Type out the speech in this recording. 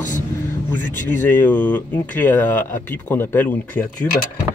Vous utilisez une clé à pipe qu'on appelle, ou une clé à tube.